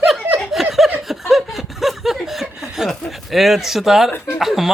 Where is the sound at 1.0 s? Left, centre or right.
Centre.